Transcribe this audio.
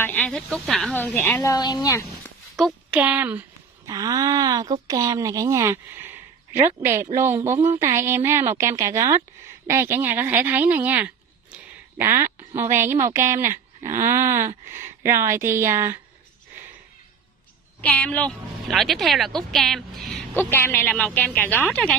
Rồi, ai thích cúc thọ hương thì alo em nha. Cúc cam. Đó, cúc cam này cả nhà. Rất đẹp luôn, bốn ngón tay em ha, màu cam cà gót. Đây cả nhà có thể thấy nè nha. Đó, màu vàng với màu cam nè. Đó. Rồi thì cam luôn. Loại tiếp theo là cúc cam. Cúc cam này là màu cam cà gót đó cả.